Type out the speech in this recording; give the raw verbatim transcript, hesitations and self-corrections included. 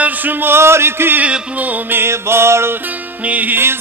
Dëshmori ky plumi bardh. Një.